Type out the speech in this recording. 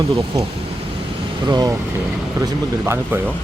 도 놓고 그렇게 그러신 분들이 많을 거예요.